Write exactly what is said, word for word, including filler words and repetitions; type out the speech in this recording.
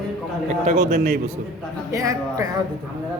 এক টাকাও দেন নাই এই বছর? এক টাকা দিতে।